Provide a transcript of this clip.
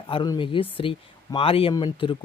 அருள்மிகு ஸ்ரீ மாரியம்மன்.